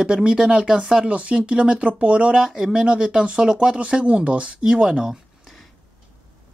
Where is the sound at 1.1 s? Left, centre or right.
Right.